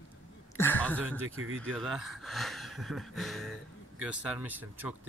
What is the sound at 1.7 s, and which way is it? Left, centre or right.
Speech, centre.